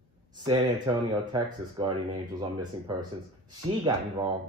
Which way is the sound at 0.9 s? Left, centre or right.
Centre.